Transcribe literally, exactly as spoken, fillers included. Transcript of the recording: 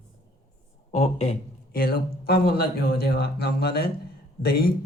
Okay, എളുപ്പമുള്ള ചോദ്യമാണ്. നമ്മുടെ.